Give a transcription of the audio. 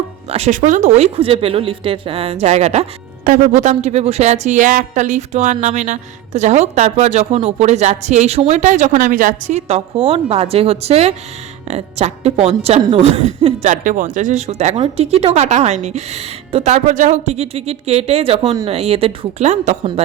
শেষ পর্যন্ত ওই খুঁজে পেলো লিফটের জায়গাটা। তারপর বোতাম টিপে বসে আছি, একটা লিফটও আর নামে না। তো যাই হোক, তারপর যখন উপরে যাচ্ছি, এই সময়টায় যখন আমি যাচ্ছি তখন বাজে হচ্ছে 4:55, 4:50-এর শুতে, এখনও টিকিটও কাটা হয়নি। তো তারপর যাই হোক, টিকিট ফিকিট কেটে যখন ইয়েতে ঢুকলাম তখন।